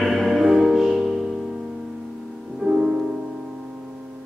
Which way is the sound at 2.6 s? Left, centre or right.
Centre.